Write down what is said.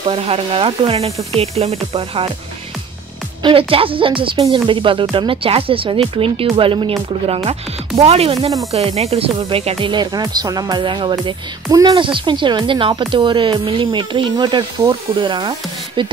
Per ஹாருங்க, அதான் 258 kilometre per hour. இதோட chassis and suspension பற்றி பார்த்துக்கிட்டோம்னா, சேசஸ் வந்து twin tube aluminium கொடுக்குறாங்க. பாடி வந்து நமக்கு naked super bike கேட்டகரியில் இருக்குன்னு சொன்ன மாதிரி தாங்க வருது. முன்னால் சஸ்பென்ஷன் வந்து 41 millimetre inverted fork கொடுக்குறாங்க. வித்.